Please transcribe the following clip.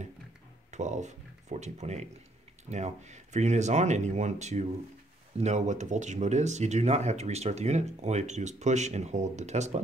12, 14.8. Now, if your unit is on and you want to know what the voltage mode is, you do not have to restart the unit. All you have to do is push and hold the test button.